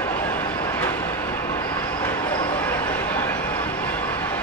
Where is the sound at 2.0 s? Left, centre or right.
Centre.